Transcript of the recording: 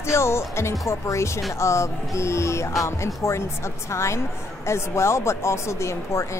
Still an incorporation of the importance of time as well, but also the